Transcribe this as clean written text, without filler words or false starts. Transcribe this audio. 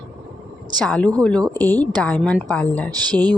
চালু হলো এই ডায়মন্ড পার্লার। সেই।